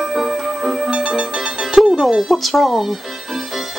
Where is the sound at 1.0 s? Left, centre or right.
Right.